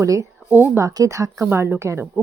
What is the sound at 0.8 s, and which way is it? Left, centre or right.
Speech, right.